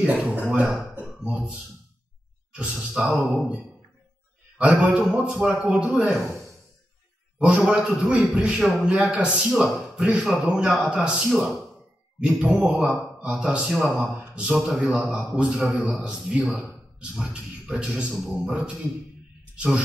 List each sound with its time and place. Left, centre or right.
0.0 s a man's voice: centre
0.9 s a sound: centre
2.5 s a man's voice: centre
11.2 s speech: centre
12.2 s a man's voice: centre
16.4 s speech: centre
17.0 s a man's voice: centre